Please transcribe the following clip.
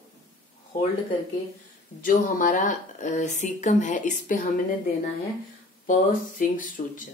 Hold करके जो हमारा सीकम है इस पे हमने देना है purse string suture.